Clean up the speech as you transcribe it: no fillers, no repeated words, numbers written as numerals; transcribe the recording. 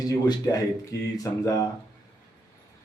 जी गोष्टी आहेत की समजा.